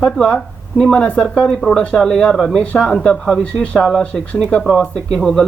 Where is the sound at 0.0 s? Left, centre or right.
Centre.